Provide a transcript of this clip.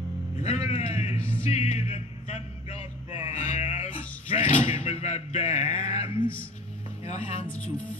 If ever I see that Van Dort boy, I'll strangle him with my bare hands. Your hands are too